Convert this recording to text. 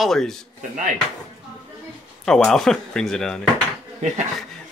The knife. Oh, wow. Brings it on. Yeah.